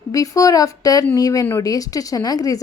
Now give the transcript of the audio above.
Before after ನೀವೇ ನೋಡಿ ಎಷ್ಟು ಚೆನ್ನಾಗಿ.